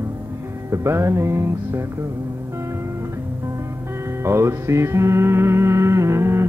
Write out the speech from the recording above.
The burning circle, all the seasons.